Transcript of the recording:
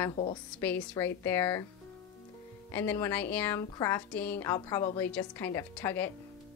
My whole space right there. And then when I am crafting, I'll probably just kind of tug it.